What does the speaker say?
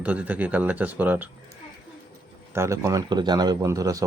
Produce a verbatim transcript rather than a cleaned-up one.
পদ্ধতি থাকে কাল্লা চাষ করার, তাহলে কমেন্ট করে জানাবে বন্ধুরা সব।